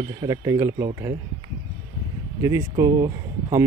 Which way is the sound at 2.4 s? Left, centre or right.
Centre.